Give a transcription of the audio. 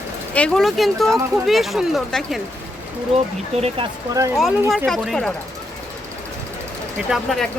এগুলো কিন্তু খুবই সুন্দর, দেখেন। পুরো ভিতরে কাজ করা এবং অল ওভার কাজ করা। এটা আপনার একদম।